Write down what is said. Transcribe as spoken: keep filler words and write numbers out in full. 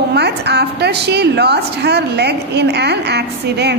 Much after she lost her leg in an accident.